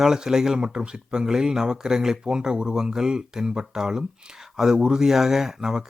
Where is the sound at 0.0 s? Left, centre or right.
Centre.